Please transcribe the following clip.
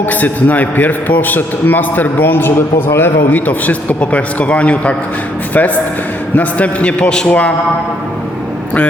Oksyt najpierw, poszedł Master Bond, żeby pozalewał mi to wszystko po piaskowaniu tak fest. Następnie poszła